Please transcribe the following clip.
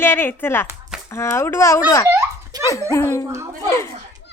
रे चला. हा, उडवा उडवा.